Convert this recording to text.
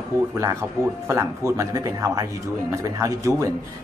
พูดเวลาเขาพูดฝรั่งพูดมันจะไม่เป็น how are you doing มันจะเป็น how you doing.